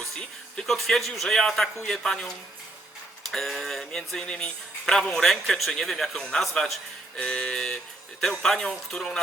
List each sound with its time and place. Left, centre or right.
0.0 s music: centre
0.7 s speech: centre
3.3 s speech: centre
5.2 s speech: centre
7.2 s speech: centre